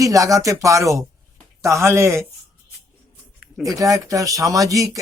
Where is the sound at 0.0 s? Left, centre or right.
Right.